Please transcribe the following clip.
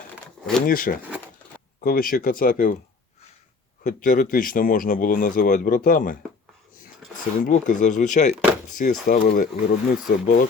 Раніше, коли ще кацапів хоч теоретично можна було називати братами, сайлентблоки зазвичай всі ставили виробництво.